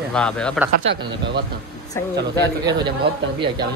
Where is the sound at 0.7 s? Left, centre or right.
Right.